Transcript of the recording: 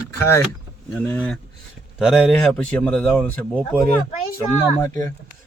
ખાય અને ધરાઈ રહ્યા પછી અમારે જવાનું છે બપોરે જમવા માટે.